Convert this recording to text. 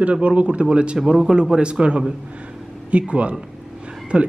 এটা বর্গ করতে বলেছে, বর্গ করলে উপরে স্কোয়ার হবে, ইকুয়াল। তাহলে।